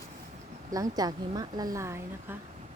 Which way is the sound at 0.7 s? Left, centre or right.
Centre.